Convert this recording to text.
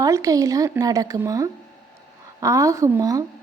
வாழ்க்கையில் நடக்குமா, ஆகுமா?